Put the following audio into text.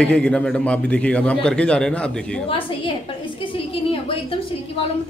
देखिएगा ना मैडम, आप भी देखिएगा, हम करके जा रहे हैं ना, आप देखिएगा। वो बात सही है, पर इसकी सिल्की नहीं है, वो एकदम सिल्की वालों में।